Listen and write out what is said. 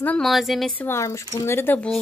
Malzemesi varmış. Bunları da buldum.